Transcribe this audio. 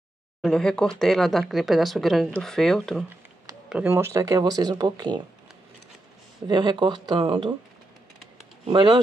Olha, eu recortei lá daquele pedaço grande do feltro, pra vir mostrar aqui a vocês um pouquinho. Venho recortando. O melhor